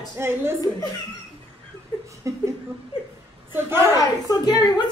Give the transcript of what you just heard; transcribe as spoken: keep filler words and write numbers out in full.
Hey, listen. So Gary. All right. So Gary, what's